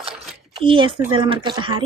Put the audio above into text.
Y este es de la marca Tahari.